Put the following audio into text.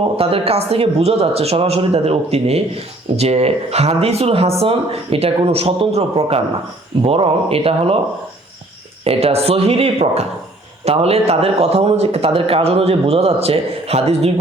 তাদের কাছ থেকে বোঝা যাচ্ছে, সরাসরি তাদের উক্তি নেই, যে হাদিসুল হাসান এটা কোনো স্বতন্ত্র প্রকার না, বরং এটা হলো এটা সহিরই প্রকার। তাহলে তাদের কথা অনুযায়ী, তাদের কাজ অনুযায়ী বোঝা যাচ্ছে হাদিস দুই